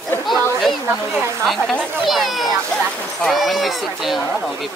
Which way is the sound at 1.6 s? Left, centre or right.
Centre.